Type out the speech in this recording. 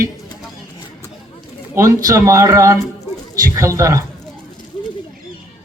उंच माळरान चिखलदरा.